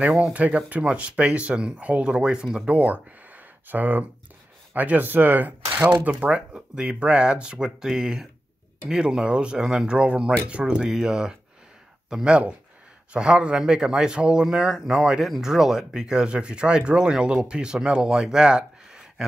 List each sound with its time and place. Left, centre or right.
0.0 s a man's voice: centre
6.1 s a man's voice: centre